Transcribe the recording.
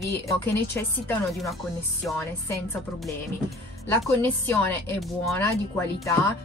Che necessitano di una connessione senza problemi. La connessione è buona, di qualità.